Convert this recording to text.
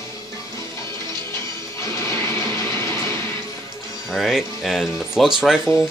Alright, and the Flux Rifle.